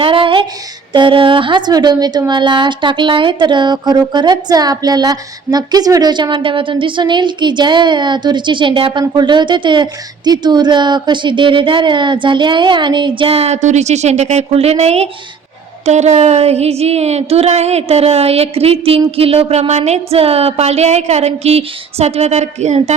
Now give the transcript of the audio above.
आहे. तर हाच व्हिडिओ मी तुम्हाला आज टाकला आहे. तर खरोखरच आपल्याला नक्कीच व्हिडिओच्या माध्यमातून दिसून येईल की ज्या तुरीचे शेंडे आपण खोडले होते ते ती तूर कशी डेरेदार झाली आहे आणि ज्या तुरीचे शेंडे काही खुलले नाही. तर ही जी तूर आहे तर एकरी 3 किलोप्रमाणेच पाळली आहे, कारण की 7व्या.